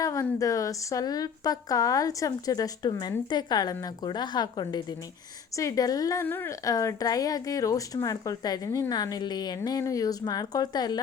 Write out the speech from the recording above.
ಒಂದು ಸ್ವಲ್ಪ ಕಾಲು ಚಮಚದಷ್ಟು ಮೆಂತೆ ಕಾಳನ್ನು ಕೂಡ ಹಾಕ್ಕೊಂಡಿದ್ದೀನಿ. ಸೊ ಇದೆಲ್ಲನೂ ಡ್ರೈ ಆಗಿ ರೋಸ್ಟ್ ಮಾಡ್ಕೊಳ್ತಾ ಇದ್ದೀನಿ. ನಾನಿಲ್ಲಿ ಎಣ್ಣೆಯನ್ನು ಯೂಸ್ ಮಾಡ್ಕೊಳ್ತಾ ಇಲ್ಲ.